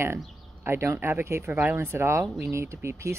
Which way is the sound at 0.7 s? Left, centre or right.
Right.